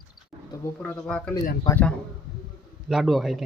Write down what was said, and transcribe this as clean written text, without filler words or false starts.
તો બપોરા તો બહાર કરી લીધા ને પાછા લાડવો ખાઈ.